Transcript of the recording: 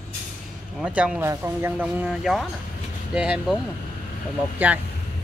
Còn ở trong là con dân đông gió nè, D24 nè, rồi một chai.